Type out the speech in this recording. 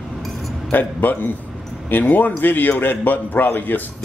That button, in one video, that button probably gets